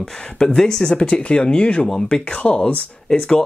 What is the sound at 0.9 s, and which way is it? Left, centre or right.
Speech, left.